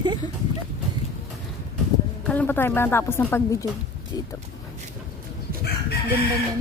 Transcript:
Kailan pa tayo ba natapos ng pag-video dito? Ganda niya.